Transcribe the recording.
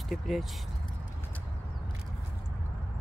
И прячет.